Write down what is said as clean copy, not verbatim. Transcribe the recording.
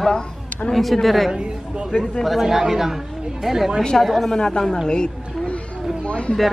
Ayun si Direk. 2021 sinabi ng Ele, masyado ka naman natang na late. Direk.